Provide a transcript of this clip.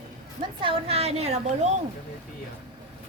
มันเซาทายแน่ละบ่ลุง